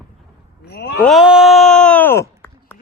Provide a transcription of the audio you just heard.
오!